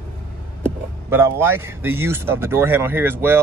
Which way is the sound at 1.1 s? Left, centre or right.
Centre.